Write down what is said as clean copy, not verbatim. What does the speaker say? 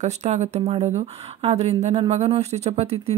ಕಷ್ಟ ಆಗುತ್ತೆ ಮಾಡೋದು. ಆದ್ದರಿಂದ ನನ್ನ ಮಗನೂ ಅಷ್ಟೇ ಚಪಾತಿ.